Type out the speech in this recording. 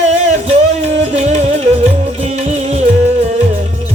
સોઈ દિલ રુદિયે.